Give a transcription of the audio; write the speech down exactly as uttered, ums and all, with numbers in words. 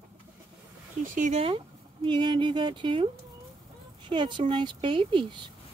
Do you see that? You gonna do that too? She had some nice babies.